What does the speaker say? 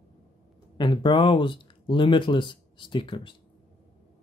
And browse limitless stickers.